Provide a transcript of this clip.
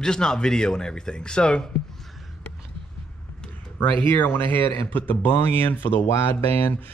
Just not video and everything. So right here, I went ahead and put the bung in for the wideband.